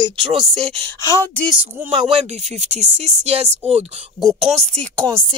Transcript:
Throw say how dis woman wey be 56 years old go come still come say.